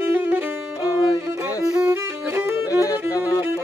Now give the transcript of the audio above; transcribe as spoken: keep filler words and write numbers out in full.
Ay, bes. Böyle kana.